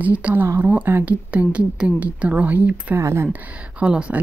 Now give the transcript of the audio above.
دي طالعه رائع جدا جدا جدا، رهيب فعلا. خلاص.